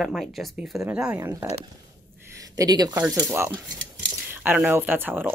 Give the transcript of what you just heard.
It might just be for the medallion, but they do give cards as well. I don't know if that's how it'll